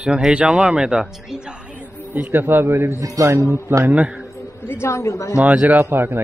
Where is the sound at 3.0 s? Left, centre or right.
Right.